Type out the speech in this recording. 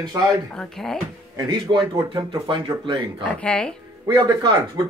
Inside. Okay. And he's going to attempt to find your playing card. Okay. We have the cards. We'll